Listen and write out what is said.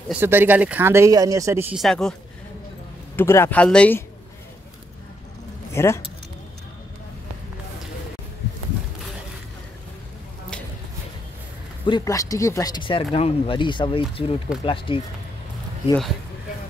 यस्तो तरिकाले खाँदै अनि यसरी सिसाको टुक्रा फाल्दै हेर। पुरै प्लास्टिकै प्लास्टिक छ यार, ग्राउन्डभरि सबै चुरोटको प्लास्टिक। यो।